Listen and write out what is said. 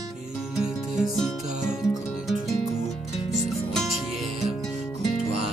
Il était si tard quand tu coupes ces frontières, comme toi.